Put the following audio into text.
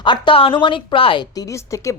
আর তা আনুমানিক প্রায় 30 থেকে